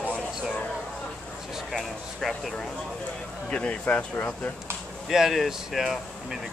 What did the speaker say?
One, so just kind of scrapped it around. You getting any faster out there? Yeah, it is. Yeah, I mean, the